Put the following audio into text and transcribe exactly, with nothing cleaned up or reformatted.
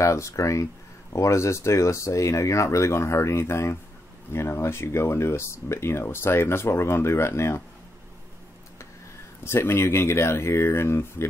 Of the screen. Well, what does this do? Let's say, you know, you're not really gonna hurt anything, you know, unless you go and do a, you know, a save. And that's what we're gonna do right now. Let's hit menu again, get out of here, and get